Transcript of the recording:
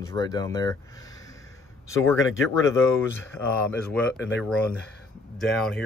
Right down there. So we're gonna get rid of those as well, and they run down here.